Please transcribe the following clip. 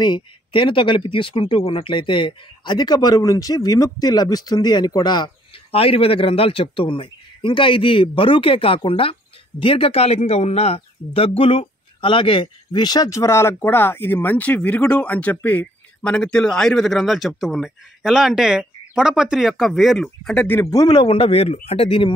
తేనెతో కలిపి తీసుకుంటూ ఉన్నట్లయితే అధిక బరువు నుంచి విముక్తి లభిస్తుంది అని కూడా ఆయుర్వేద గ్రంథాలు చెప్తూ ఉన్నాయి. ఇంకా ఇది బరువుకే కాకుండా దీర్ఘకాలికంగా ఉన్న దగ్గులు అలాగే విష జ్వరాలకు కూడా ఇది మంచి విరుగుడు అని చెప్పి మనకు ఆయుర్వేద గ్రంథాలు చెప్తూ ఉన్నాయి. ఎలా అంటే పొడపత్రి యొక్క వేర్లు, అంటే దీని భూమిలో ఉన్న వేర్లు, అంటే దీని